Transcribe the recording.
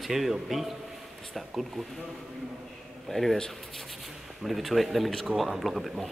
Material B, it's that good, good. But anyways, I'm gonna leave it to it. Let me just go and vlog a bit more.